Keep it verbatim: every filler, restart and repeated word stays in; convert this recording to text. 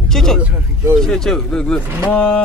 Chill, chill. Chill, chill. Look, look.